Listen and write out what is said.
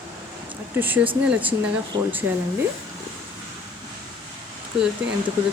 టిష్యూస్ని ఇలా చిన్నగా ఫోల్డ్ చేయాలండి. కుదిరితే ఎంత కుదిరితే.